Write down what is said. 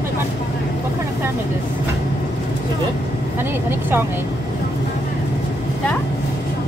What kind of clam is this? Is it? អានេះខ្យងអីចា?